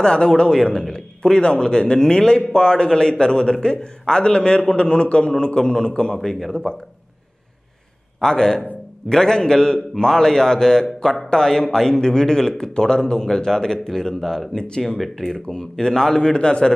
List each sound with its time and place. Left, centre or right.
0.0 s speech: left
8.2 s a man's voice: centre
15.0 s a man's voice: centre; by 16.7 s left